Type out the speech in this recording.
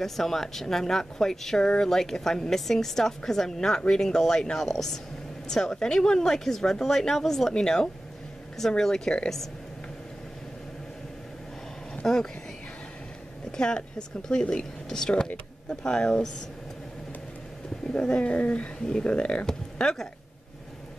So much, and I'm not quite sure like if I'm missing stuff because I'm not reading the light novels. So if anyone like has read the light novels, let me know, because I'm really curious. Okay, the cat has completely destroyed the piles. You go there, you go there. Okay.